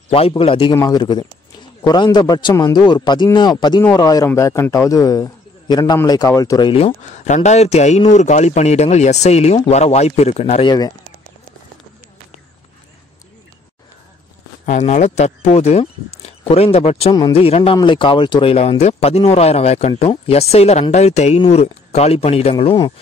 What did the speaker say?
வாய்ப்புகள் அதிகமாக இருக்குது. குறைந்தபட்சம் வந்து ஒரு 11,000 வேக்கண்ட்டாவது இரண்டாம் நிலை காவல்துறையிலையும் 2500 காலி பணியிடங்கள் எஸ்ஐலையும் வர வாய்ப்பு இருக்குது நிறையவே. அதனால் தற்போது குறைந்தபட்சம் வந்து இரண்டாம் நிலை காவல்துறையில் வந்து 11,000 வேக்கண்ட்டும் எஸ்ஐயில் 2500 காலி பணியிடங்களும்.